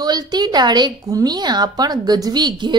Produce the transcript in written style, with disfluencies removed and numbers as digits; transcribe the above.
ડોલતી ડાળે ઘૂમીએ આપણ ગજવી ઘેરો.